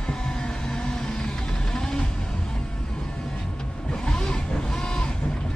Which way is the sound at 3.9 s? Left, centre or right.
Centre.